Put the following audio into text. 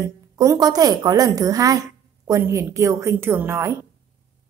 Cũng có thể có lần thứ hai, Quân Hiển Kiêu khinh thường nói.